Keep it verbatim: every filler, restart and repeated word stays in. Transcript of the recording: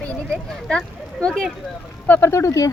ഇനി ദേ, ദാ, നോക്കിയേ, ഇപ്പൊ അപ്പുറത്തോട്ട് നോക്കിയേ.